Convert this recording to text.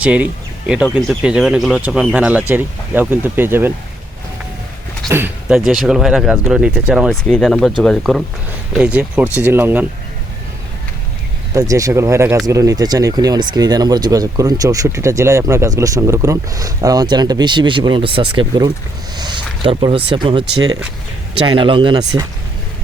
Cherry, এটাও কিন্তু পেয়ে যাবেন। এগুলো হচ্ছে আপনার ভ্যানালা চেরি, এটাও কিন্তু পেয়ে যাবেন। তাই যে সকল ভাইরা গাছগুলো নিতে চান আমার স্ক্রিনে দেওয়া নাম্বার যোগাযোগ করুন। এই যে four season longan. তাই যে সকল ভাইরা গাছগুলো নিতে চান এখনই আমার স্ক্রিনে দেওয়া নম্বর যোগাযোগ করুন। 64টা জেলায় আপনার গাছগুলো সংগ্রহ করুন। আর আমার চ্যানেলটা বেশি বেশি পরিমাণে সাবস্ক্রাইব করুন। তারপর হচ্ছে আপনার হচ্ছে চায়না লঙ্গান আছে।